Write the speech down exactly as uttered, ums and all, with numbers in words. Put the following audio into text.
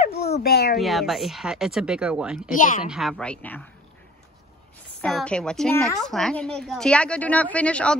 Blueberries. Yeah, but it ha it's a bigger one. It Yeah. doesn't have right now. So Okay, what's your next plant? Tiago, do not finish all.